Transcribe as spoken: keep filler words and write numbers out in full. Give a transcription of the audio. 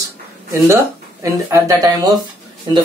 In the in at the time of in the.